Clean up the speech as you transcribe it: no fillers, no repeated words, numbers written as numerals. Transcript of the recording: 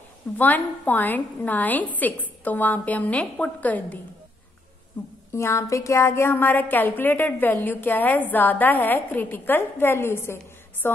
1.96, तो वहां पे हमने पुट कर दी। यहाँ पे क्या आ गया, हमारा कैलकुलेटेड वैल्यू क्या है, ज्यादा है क्रिटिकल वैल्यू से। सो।